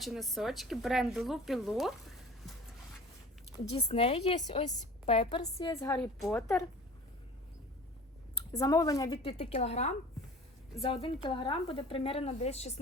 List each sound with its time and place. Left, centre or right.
0.0 s speech: centre
3.7 s speech: centre
8.5 s speech: centre